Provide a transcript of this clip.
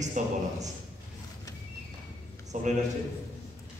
Hisobib olamiz. Hisoblanglarchi.